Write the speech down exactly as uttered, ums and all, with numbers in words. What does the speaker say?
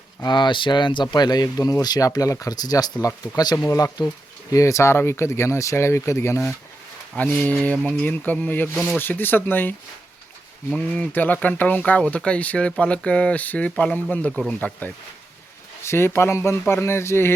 शेळ्यांचा पहिला एक दोन वर्षे आपल्याला खर्च जास्त लागतो. कशामुळं लागतो? हे चारा विकत घेणं, शेळ्या विकत घेणं आणि मग इन्कम एक दोन वर्ष दिसत नाही. मग त्याला कंटाळून काय होतं, काही शेळीपालक शेळीपालन बंद करून टाकतायत. शेळीपालन बंद करण्याचे हे.